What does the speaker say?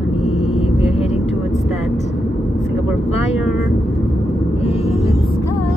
अनि we are heading towards that Singapore Flyer. Let's go.